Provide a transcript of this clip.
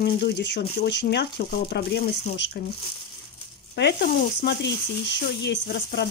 Рекомендую, девчонки, очень мягкие, у кого проблемы с ножками. Поэтому, смотрите, еще есть в распродаже.